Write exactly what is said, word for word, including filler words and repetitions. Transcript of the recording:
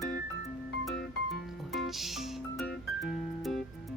옳지.